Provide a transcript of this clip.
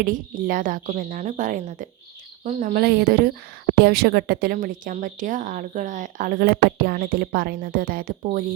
ഇല്ലാതാക്കുമെന്നാണ് പറയുന്നത്. അപ്പം നമ്മൾ ഏതൊരു അത്യാവശ്യ ഘട്ടത്തിലും വിളിക്കാൻ പറ്റിയ ആളുകളെ പറ്റിയാണ് ഇതിൽ പറയുന്നത്. അതായത് പോലീസ്.